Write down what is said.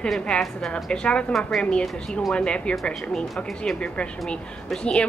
Couldn't pass it up. And shout out to my friend Mia, because she the one that peer pressured me. Okay, she didn't peer pressure me, but she